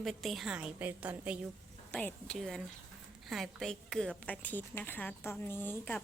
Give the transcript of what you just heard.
ใบเตยหายไปตอนอายุ 8 เดือน หายไปเกือบอาทิตย์นะคะ ตอนนี้กลับ